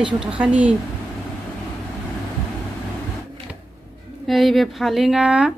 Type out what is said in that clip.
250 थाखानि। नैबे फालेङा।